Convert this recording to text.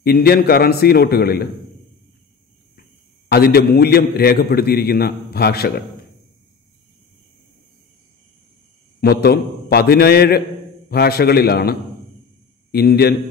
Indian currency നോട്ടുകളിൽ അതിന്റെ മൂല്യം രേഖപ്പെടുത്തിയിരിക്കുന്ന ഭാഷകൾ മൊത്തം 17 ഭാഷകളിലാണ് ഇന്ത്യൻ